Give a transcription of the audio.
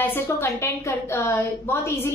Message को content कर बहुत इजीली।